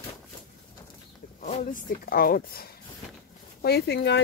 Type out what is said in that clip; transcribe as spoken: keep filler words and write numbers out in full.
All the stick out. What do you think, guys?